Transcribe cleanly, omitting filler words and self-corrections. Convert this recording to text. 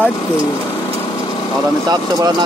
और अमिताभ से बड़ा ना।